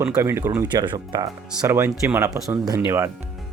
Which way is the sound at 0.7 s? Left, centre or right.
Right.